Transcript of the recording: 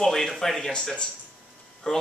Fully to fight against it. Her